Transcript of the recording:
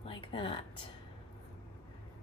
Like that.